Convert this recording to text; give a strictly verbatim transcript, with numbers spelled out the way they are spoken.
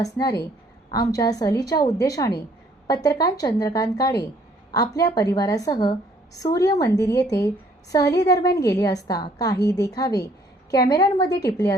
असणारे आमच्या सहलीच्या उद्देशाने पत्रकार चंद्रकांत काळे आपल्या परिवारासह सूर्य मंदिर येथे सहलीदरम्यान गेले असता काही देखावे कॅमेऱ्यांमध्ये टिपले.